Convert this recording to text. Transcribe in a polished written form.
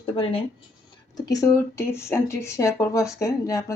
পারি নাই। তো কিছু tips and tricks share করবো আজকে, যে আপনাদের।